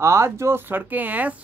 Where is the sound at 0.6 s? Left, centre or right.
Right.